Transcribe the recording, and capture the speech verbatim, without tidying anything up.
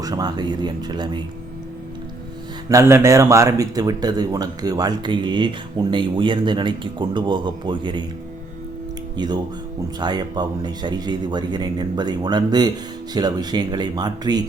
சந்தோஷமாக இரு என் செல்லமே. நல்ல நேரம் ஆரம்பித்து விட்டது. உனக்கு வாழ்க்கையில் உன்னை உயர்ந்த நிலைக்கு கொண்டு போகப் போகிறேன். இதோ உன் சாயப்பா உன்னை சரி செய்து வருகிறேன் என்பதை உணர்ந்து சில விஷயங்களை மாற்றி.